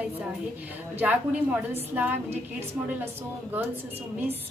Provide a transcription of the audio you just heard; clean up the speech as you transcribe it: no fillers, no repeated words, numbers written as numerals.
आहे. ज्या कोणी मॉडेल्सला, म्हणजे किड्स मॉडेल असो, गर्ल्स असो, मिस.